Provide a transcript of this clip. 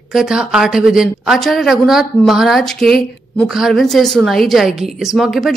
कथा 8वें दिन आचार्य रघुनाथ महाराज के मुखारविंद से सुनाई जाएगी। इस मौके पर।